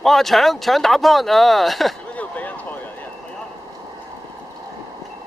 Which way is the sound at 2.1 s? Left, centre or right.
Centre.